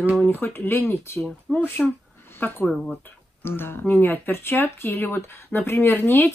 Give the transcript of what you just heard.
Но не хоть лень идти. Ну, в общем, такое вот. Да. Менять перчатки. Или вот, например, не эти.